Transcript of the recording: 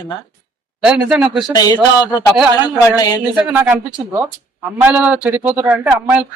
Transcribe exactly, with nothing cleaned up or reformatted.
లేదు, నిజంగా నాకు క్వశ్చన్ చేస్తావా బ్రో? తప్పు కదా బ్రో, అట్లా ఏంది? నిజంగా నాకు అనిపించింది బ్రో, అమ్మాయిలు చెడిపోతున్నారు అంటే అమ్మాయిలు.